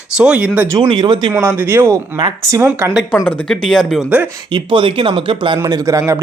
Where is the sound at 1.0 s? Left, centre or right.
Right.